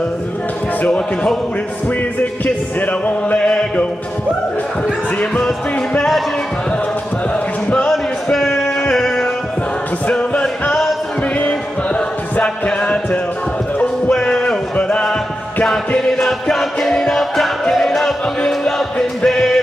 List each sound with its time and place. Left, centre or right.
0.8 s a man's voice: centre
2.1 s music: left
5.9 s speech: centre
7.9 s music: centre
10.0 s music: centre
14.1 s music: centre